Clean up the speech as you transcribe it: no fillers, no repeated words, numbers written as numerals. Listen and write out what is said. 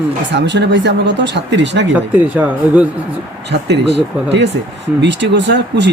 সামেশনে পাইছি আমরা কত? 37 নাকি ভাই? 37, হ্যাঁ, ওই 37। যোগফল, হ্যাঁ। ঠিক আছে, বৃষ্টি গোসা খুশি।